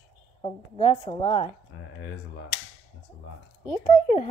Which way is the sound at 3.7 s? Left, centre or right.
Left.